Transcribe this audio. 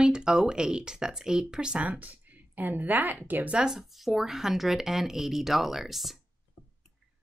0.08, that's 8%, and that gives us $480.